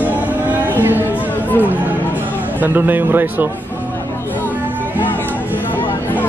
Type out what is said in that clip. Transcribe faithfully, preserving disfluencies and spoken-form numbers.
Nandun na yung rice, oh.